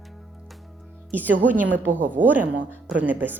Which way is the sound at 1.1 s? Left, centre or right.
Right.